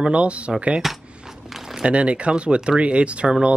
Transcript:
Terminals, okay? And then it comes with 3/8 terminals.